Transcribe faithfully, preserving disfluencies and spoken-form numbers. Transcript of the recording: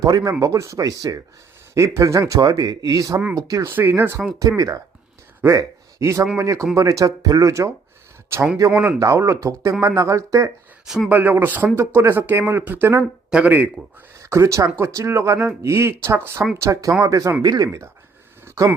버리면 먹을 수가 있어요. 이 편성 조합이 이, 삼 묶일 수 있는 상태입니다. 왜? 이상문이 근본의 차 별로죠? 정경호는 나홀로 독택만 나갈 때 순발력으로 선두권에서 게임을 풀 때는 대가리 있고, 그렇지 않고 찔러가는 이 착, 삼 착 경합에서 밀립니다. 그럼.